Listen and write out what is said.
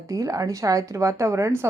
आणि शाळेतील वातावरण.